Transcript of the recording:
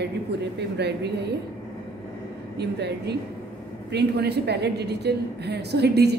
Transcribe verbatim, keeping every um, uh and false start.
पूरे पे एम्ब्रॉयडरी है। ये एम्ब्रॉयडरी प्रिंट होने से पहले digital sorry digital.